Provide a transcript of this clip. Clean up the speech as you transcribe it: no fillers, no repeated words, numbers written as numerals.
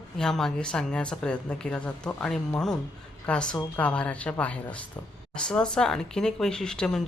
ह्यामागे सांगण्याचा प्रयत्न केला जातो आणि म्हणून कासव गाभाऱ्याच्या बाहेर असतं. कासवाचं आणखीन एक वैशिष्ट्य म्हणजे.